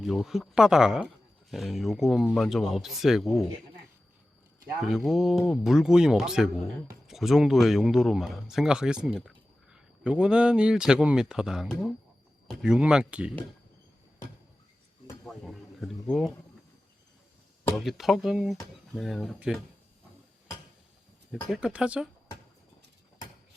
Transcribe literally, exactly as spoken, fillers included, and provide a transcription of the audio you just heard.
요 흙바닥, 예, 요것만 좀 없애고 그리고 물고임 없애고 그 정도의 용도로만 생각하겠습니다. 요거는 일 제곱미터당 육만 끼. 그리고 여기 턱은 네, 이렇게 깨끗하죠?